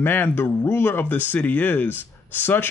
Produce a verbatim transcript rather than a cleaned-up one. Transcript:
Man the ruler of the city is, such.